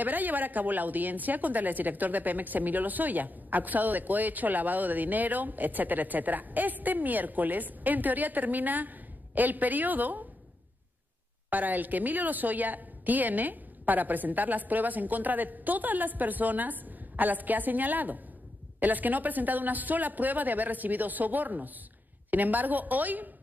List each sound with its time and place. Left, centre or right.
0.0 s a woman's voice: right
11.5 s a woman's voice: right